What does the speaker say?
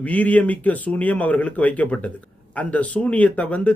வீரியமிக்க சூனியம் அவர்களுக்கு வைக்கப்பட்டது. அந்த சூனியத்தை வந்து